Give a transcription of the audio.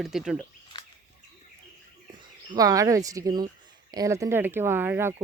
എടുത്തിട്ടുണ്ട്. വാഴ വെച്ചിരിക്കുന്നു. ഏലത്തിന്റെ ഇടയ്ക്ക് വാഴ.